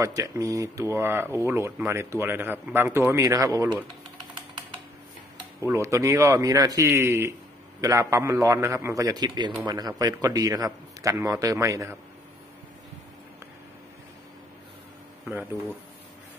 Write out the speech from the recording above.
จะมีตัว overload มาในตัวเลยนะครับ บางตัวไม่มีนะครับ overload ตัวนี้ก็มีหน้าที่เวลาปั๊มมันร้อนนะครับ มันก็จะทิปเองของมันนะครับ ก็ดีนะครับ กันมอเตอร์ไหม้นะครับ มาดู